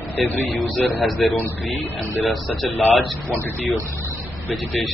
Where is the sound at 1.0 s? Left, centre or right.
Centre.